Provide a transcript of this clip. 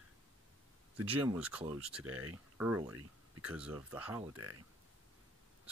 The gym was closed today, early, because of the holiday.